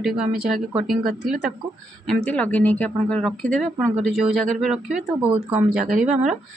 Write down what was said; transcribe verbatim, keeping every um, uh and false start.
ଆମେ ଯାହାକି କଟିଂ କରିଥିଲୁ, ତାକୁ ଏମିତି ଲଗେଇ ନେଇକି ଆପଣଙ୍କର ରଖିଦେବେ। ଆପଣଙ୍କର ଯେଉଁ ଜାଗାରେ ବି ରଖିବେ, ତ ବହୁତ କମ୍ ଜାଗାରେ ବି ଆମର।